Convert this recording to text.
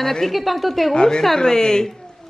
¿A ti qué tanto te gusta, Rey?